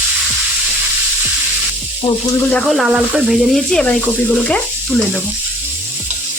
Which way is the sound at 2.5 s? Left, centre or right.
Centre.